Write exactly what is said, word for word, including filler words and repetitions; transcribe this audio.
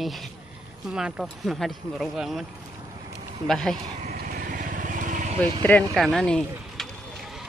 Mato nahari borok bangmani bahai bai train kanani.